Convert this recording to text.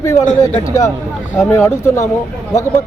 వాళ్ళనే గట్టిగా మేము అడుగుతున్నాము. ఒక పక్క.